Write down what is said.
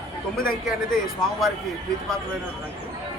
9 అంకె అనేది స్వామివారికి ప్రీతిపాత్రమైనటువంటి అంకె.